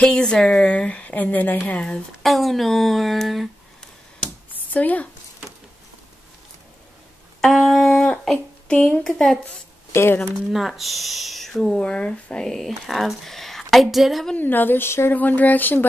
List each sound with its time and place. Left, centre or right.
0.0 s a woman's voice: centre
2.2 s speech: centre
4.5 s a sound: left
7.4 s a woman's voice: centre
9.9 s speech: left
10.5 s speech: centre
14.3 s speech: left
15.1 s a woman's voice: left